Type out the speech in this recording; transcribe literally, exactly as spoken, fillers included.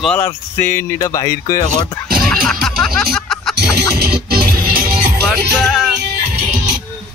গলার চেইন এটা বাহির করে বর্তা। বর্তা।